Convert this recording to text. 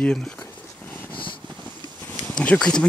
Деревня какая-то. Еще какая-то.